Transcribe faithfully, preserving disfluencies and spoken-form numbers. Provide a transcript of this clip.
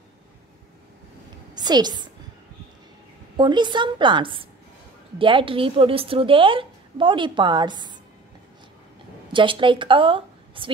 Seeds. Only some plants that reproduce through their body parts. Just like a